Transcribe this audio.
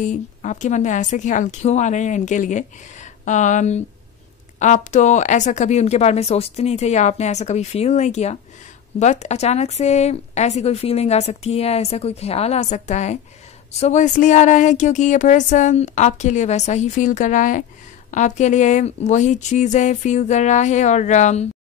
आपके मन में ऐसे ख्याल क्यों आ रहे हैं इनके लिए? आप तो ऐसा कभी उनके बारे में सोचते नहीं थे या आपने ऐसा कभी फील नहीं किया, बट अचानक से ऐसी कोई फीलिंग आ सकती है, ऐसा कोई ख्याल आ सकता है। सो वो इसलिए आ रहा है क्योंकि ये पर्सन आपके लिए वैसा ही फील कर रहा है, आपके लिए वही चीज़ें फील कर रहा है और।